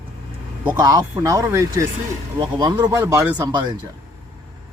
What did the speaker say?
ఒక half an hour wait చేసి ఒక 100 రూపాయలు బాడీ సంపాదించారు.